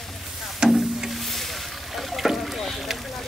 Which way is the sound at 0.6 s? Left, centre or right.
Centre.